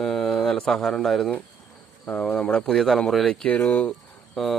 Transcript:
നല്ല സഹകരണം ഉണ്ടായിരുന്നു. നമ്മുടെ പുതിയ തലമുറയിലേക്ക് ഒരു